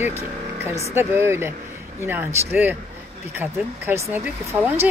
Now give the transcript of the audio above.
Diyor ki karısı da böyle inançlı bir kadın. Karısına diyor ki falanca.